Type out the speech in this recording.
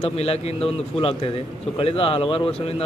ತಮ್ಮ ಇಲಾಖೆಯಿಂದ ಒಂದು ಫೂಲ್ ಆಗ್ತಾ ಇದೆ. ಸೊ ಕಳೆದ ಹಲವಾರು ವರ್ಷಗಳಿಂದ.